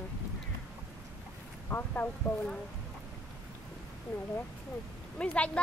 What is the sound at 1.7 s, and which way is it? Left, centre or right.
Speech, left.